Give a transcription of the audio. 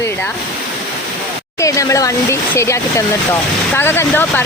ഇടാ. നമ്മൾ വണ്ടി ശരിയാക്കി തന്നിട്ടോ. കാക്കൊക്കെ എന്തോ.